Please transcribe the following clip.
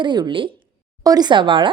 ചെറിയുള്ളി, ഒരു സവാള.